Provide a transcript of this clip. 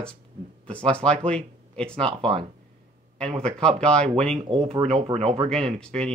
That's less likely. It's not fun. And with a Cup guy winning over and over and over again in Xfinity.